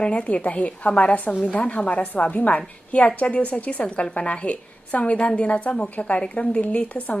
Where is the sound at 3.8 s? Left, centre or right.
Left.